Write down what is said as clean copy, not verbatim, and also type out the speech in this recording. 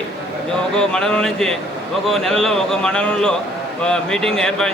ఒక్కో మండలం నుంచి ఒక్కో నెలలో ఒక్కో మండలంలో మీటింగ్ ఏర్పాటు.